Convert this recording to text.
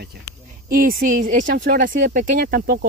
Y si echan flor así de pequeña tampoco.